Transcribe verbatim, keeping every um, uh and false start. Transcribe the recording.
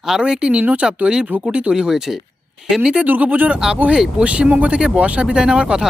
আরও একটি নিম্নচাপ তৈরির ভ্রুকুটি তৈরি হয়েছে। এমনিতে দুর্গাপুজোর আবহেই পশ্চিমবঙ্গ থেকে বর্ষা বিদায় নেওয়ার কথা।